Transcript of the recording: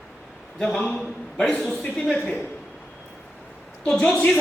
जब हम बड़ी सुस्थिति में थे, तो जो चीज।